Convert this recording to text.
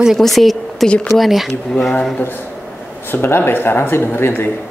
Musik-musik 70-an ya? 70-an, terus sebenarnya sampai sekarang sih dengerin sih.